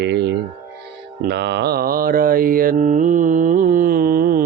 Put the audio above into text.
Narayan.